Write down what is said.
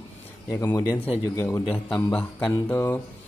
Ya, kemudian saya juga udah tambahkan tuh.